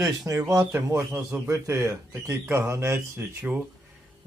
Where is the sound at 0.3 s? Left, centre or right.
Right.